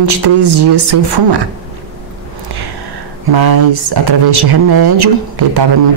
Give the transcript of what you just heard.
23 dias sem fumar. Mas através de remédio, ele estava num